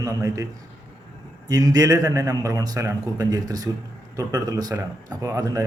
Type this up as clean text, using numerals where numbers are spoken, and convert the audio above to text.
നന്നായിട്ട് ഇന്ത്യയിലെ തന്നെ നമ്പർ 1 സ്ഥലമാണ് കൂർക്കഞ്ചേരി, തൃശ്ശൂർ തൊട്ടടുത്തുള്ള സ്ഥലമാണ്. അപ്പോൾ അതുണ്ടായി.